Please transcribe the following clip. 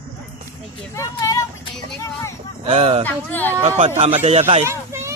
เออพักผ่อนตามอัธยาศัย